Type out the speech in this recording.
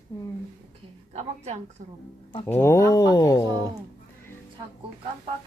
이렇게 까먹지 않도록. 오. 깜빡해서 자꾸 깜빡.